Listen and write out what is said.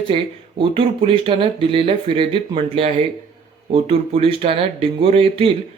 Otur police ठाण्यात दिलेल्या फिर्यादीत म्हटले आहे. ओतूर पोलीस ठाण्यात डिंगोरे येथील.